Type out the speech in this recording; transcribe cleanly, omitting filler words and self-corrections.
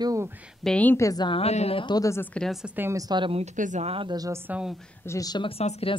Bem pesado, né? Todas as crianças têm uma história muito pesada, já são, a gente chama que são as crianças